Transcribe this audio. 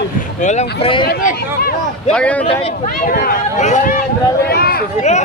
Walang pre. Bagay.